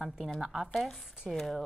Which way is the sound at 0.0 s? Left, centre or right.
Centre.